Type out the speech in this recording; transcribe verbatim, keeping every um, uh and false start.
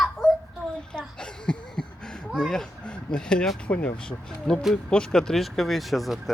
Тут. Ну я, ну, я, я поняв, що. Ну, пи- пушка трішки вища за тебе.